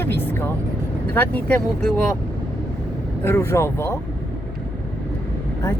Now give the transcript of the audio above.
Zjawisko. 2 dni temu było różowo, a